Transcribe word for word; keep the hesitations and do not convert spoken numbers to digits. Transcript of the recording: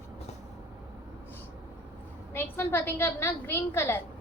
Next one பார்த்தீங்க அப்படின்னா green colour.